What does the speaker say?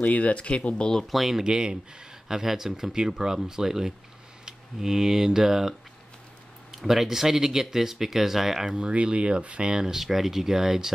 That's capable of playing the game. I've had some computer problems lately, and but I decided to get this because I'm really a fan of strategy guides.